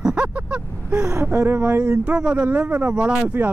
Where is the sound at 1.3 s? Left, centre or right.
Right.